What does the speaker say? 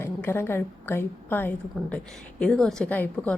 ഭയങ്കര കയ്പ്പായതുകൊണ്ട് ഇത് കുറച്ച് കയ്പ്പ്.